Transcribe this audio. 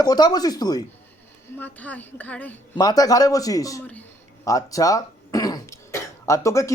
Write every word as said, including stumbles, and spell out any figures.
কোথায় বসিস তুই? মাথায়, ঘাড়ে। মাথায় ঘাড়ে বসিস? কোমরে। আচ্ছা, আর তোকে কি?